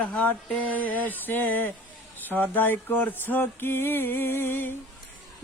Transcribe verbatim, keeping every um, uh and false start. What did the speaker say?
হাটে এসে সদাই করছো কি?